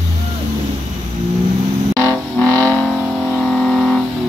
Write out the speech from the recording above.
(no speech)